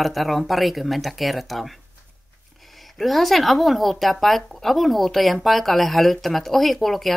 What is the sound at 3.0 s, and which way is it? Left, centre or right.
Speech, centre.